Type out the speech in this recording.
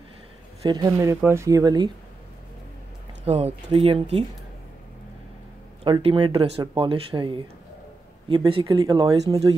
फिर है मेरे पास ये वाली 3M की ultimate dresser polish है। ये बेसिकली अलॉयज़ में जो।